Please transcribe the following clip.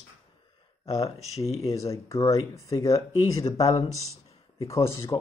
She is a great figure, easy to balance because she's got